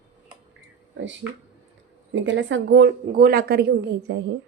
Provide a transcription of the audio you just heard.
अशी, आणि त्याला असा गोल गोल आकार घेऊन घ्यायचा आहे.